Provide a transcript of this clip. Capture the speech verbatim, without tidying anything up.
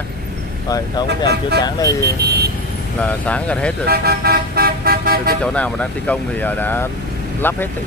Rồi, hệ thống đèn chiếu sáng đây là sáng gần hết rồi. Từ cái chỗ nào mà đang thi công thì đã lắp hết.